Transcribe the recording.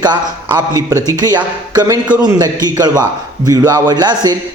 का? आपली प्रतिक्रिया कमेंट करून नक्की कळवा. व्हिडिओ आवडला असेल.